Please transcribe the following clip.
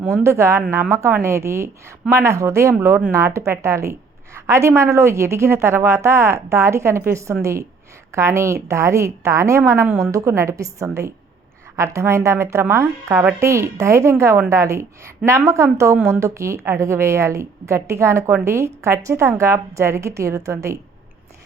ముందుగా నమ్మకం అనేది మన హృదయంలో నాటు పెట్టాలి. అది మనలో ఎదిగిన తర్వాత దారి కనిపిస్తుంది. కానీ దారి తానే మనం ముందుకు నడిపిస్తుంది. అర్థమైందా మిత్రమా? కాబట్టి ధైర్యంగా ఉండాలి, నమ్మకంతో ముందుకి అడుగు వేయాలి. గట్టిగా అనుకోండి, ఖచ్చితంగా జరిగి తీరుతుంది.